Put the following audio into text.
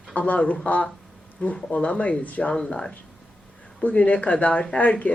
Ama ruha ruh olamayız canlar. Bugüne kadar herkes